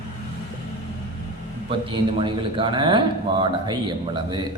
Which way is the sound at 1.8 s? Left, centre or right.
Centre.